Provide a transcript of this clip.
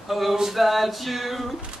Hope that you.